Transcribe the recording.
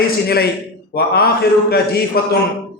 கடைசி நிலை. வ ஆஹிருக ஜீஃபத்துன்.